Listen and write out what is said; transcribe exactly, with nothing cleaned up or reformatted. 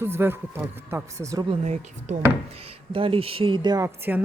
Тут зверху так, так все зроблено, як і в тому. Далі ще йде акція.